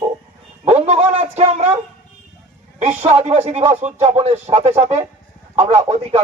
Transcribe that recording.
বন্ধুগণ, আজকে আমরা বিশ্ব আদিবাসী দিবস উদযাপনের সাথে সাথে আমরা অধিকার।